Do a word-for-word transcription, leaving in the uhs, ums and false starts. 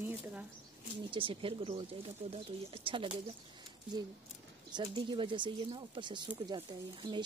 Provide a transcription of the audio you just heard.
ये तरह नीचे से फिर ग्रो हो जाएगा पौधा, तो ये अच्छा लगेगा। ये सर्दी की वजह से ये ना ऊपर से सूख जाता है। ये हमेशा।